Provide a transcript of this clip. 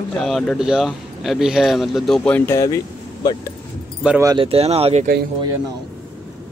डट जा, अभी है मतलब 2 पॉइंट है अभी, बट भरवा लेते हैं ना, आगे कहीं हो या ना हो।